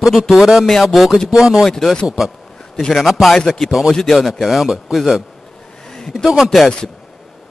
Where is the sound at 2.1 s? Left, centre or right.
Centre.